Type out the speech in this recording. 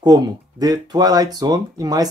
Como The Twilight Zone e mais